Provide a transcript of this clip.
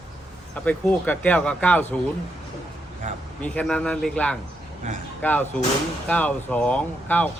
เอาไปคู่กับแก้วกับ 90 ครับ มีแค่นั้นนะเลขล่าง อ่า 90 92 9